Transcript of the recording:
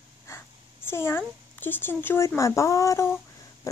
See, I'm just enjoyed my bottle.